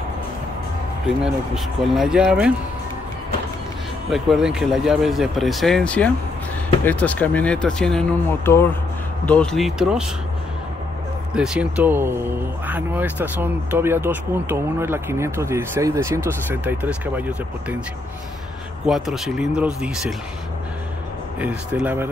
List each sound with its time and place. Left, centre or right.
1.2 s speech: centre
4.1 s speech: centre
11.3 s speech: centre
18.9 s speech: centre
21.4 s speech: centre